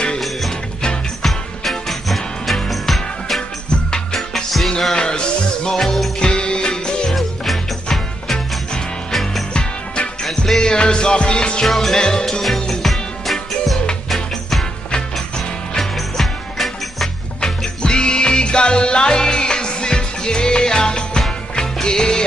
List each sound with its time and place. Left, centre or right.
1.2 s music: centre
3.9 s music: centre
4.9 s music: left
5.8 s music: centre
6.1 s music: left
7.2 s music: centre
9.5 s music: left
10.2 s music: centre
10.6 s music: left
11.6 s music: centre
12.0 s music: centre
15.8 s music: centre
17.4 s music: left